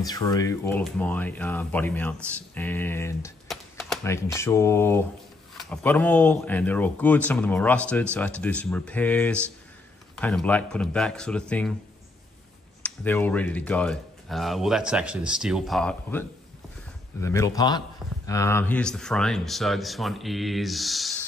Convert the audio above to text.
Through all of my body mounts and making sure I've got them all and they're all good. Some of them are rusted, so I had to do some repairs, paint them black, put them back sort of thing. They're all ready to go. Well, that's actually the steel part of it, the middle part. Here's the frame. So this one is